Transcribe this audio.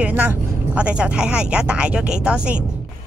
啦，我哋就睇下而家大咗幾多先。